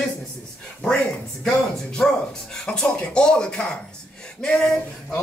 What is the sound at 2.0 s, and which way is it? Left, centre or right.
Speech, centre.